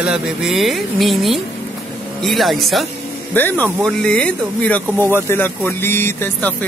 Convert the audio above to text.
La bebé, Mini y Liza. Ve, mi amor lindo, mira cómo bate la colita, está feliz.